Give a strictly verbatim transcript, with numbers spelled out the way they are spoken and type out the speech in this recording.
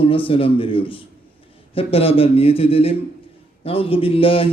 Sonra selam veriyoruz. Hep beraber niyet edelim. Euzu billahi.